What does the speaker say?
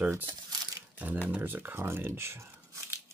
And then there's a Carnage.